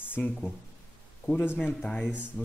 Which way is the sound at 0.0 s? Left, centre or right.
Left.